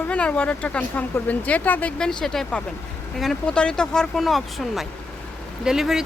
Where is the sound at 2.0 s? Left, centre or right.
Centre.